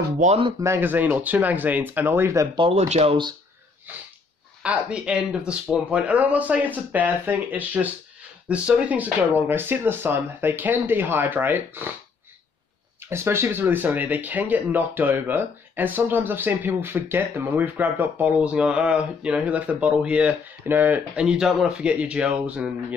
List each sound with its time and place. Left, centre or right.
0.7 s speech: right
4.6 s speech: centre; by 11.9 s right
13.0 s speech: right; by 20.2 s centre
20.6 s speech: right
21.2 s speech: centre